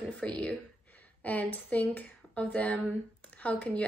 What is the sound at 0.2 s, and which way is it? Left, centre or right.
Speech, left.